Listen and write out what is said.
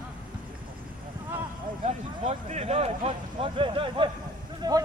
Значи двойка, двойка, двойка, двойка.